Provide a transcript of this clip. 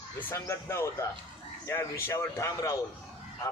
विसंगत न होता या विषयावर ठाम राहून.